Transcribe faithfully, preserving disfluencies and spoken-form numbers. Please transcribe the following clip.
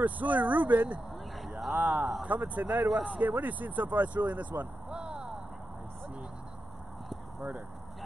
Sruli Rubin. Yeah. Coming tonight to watch the game. What have you seen so far, Sruli, in this one? I've seen murder.